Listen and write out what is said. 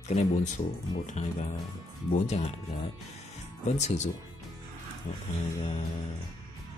Cái này 4 số, 1 2 3 4 chẳng hạn. Đấy, vẫn sử dụng 1 2 3.